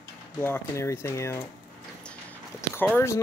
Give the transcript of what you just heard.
Blocking everything out. But the car's